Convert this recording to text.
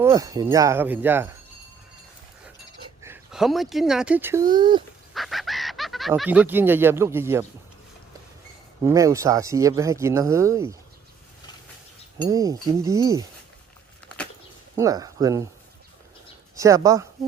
เห็นหญ้าครับเห็นหญ้า เขาไม่กินหญ้าเฉยๆเอากินก็กินอย่าเหยียบลูกอย่าเหยียบ แม่อุตส่าห์CF ไว้ให้กินนะเฮ้ย เฮ้ยกินดีๆน่ะเพื่อน แซ่บปะ